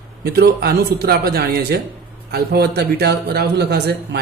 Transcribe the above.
મિત્રો, આનું સૂત્ર આપણે જાણીએ છીએ. આલ્ફા વત્તા બીટા બરાબર શું લખાશે?